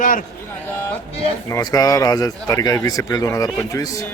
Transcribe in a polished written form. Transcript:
नमस्कार, आज तारीख आहे 20 एप्रिल 2025.